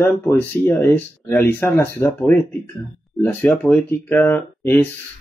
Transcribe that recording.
En poesía es realizar la ciudad poética. La ciudad poética es